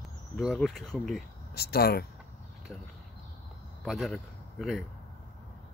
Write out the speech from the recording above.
Белорусских рублей. Старых. Старых. Подарок Рэю.